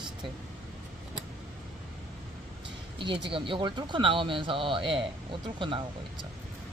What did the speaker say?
이게 지금 요걸 뚫고 나오면서, 예, 뚫고 나오고 있죠.